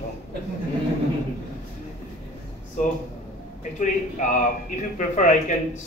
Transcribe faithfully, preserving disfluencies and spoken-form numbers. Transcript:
So actually, uh, if you prefer, I can.